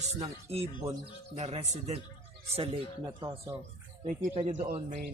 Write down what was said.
Ng ibon na resident sa lake na to. So, makikita nyo doon may